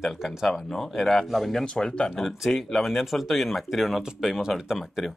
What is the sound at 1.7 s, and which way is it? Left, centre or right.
Speech, left.